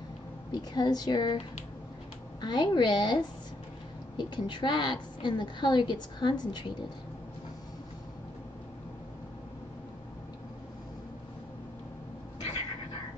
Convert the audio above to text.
Because your iris, it contracts and the color gets concentrated.